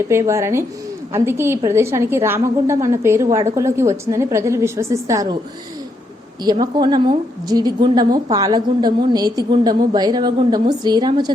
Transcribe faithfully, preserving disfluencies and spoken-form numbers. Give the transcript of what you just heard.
జరిపేవారని, అందుకే ఈ ప్రదేశానికి రామగుండం అన్న పేరు వాడుకలోకి వచ్చిందని ప్రజలు విశ్వసిస్తారు. యమకోణము, జీడిగుండము, పాలగుండము, నేతిగుండము, భైరవగుండము, శ్రీరామచంద్ర.